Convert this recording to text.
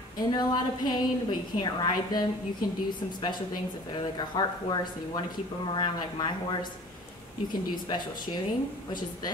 In a lot of pain, but you can't ride them, you can do some special things. If they're like a HARP horse and you want to keep them around like my horse, you can do special shoeing, which is this.